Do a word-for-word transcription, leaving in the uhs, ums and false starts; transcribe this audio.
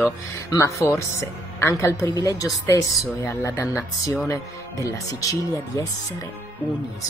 Ma forse anche al privilegio stesso e alla dannazione della Sicilia di essere un'isola.